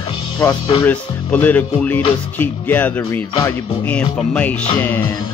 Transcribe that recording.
Prosperous political leaders keep gathering valuable information.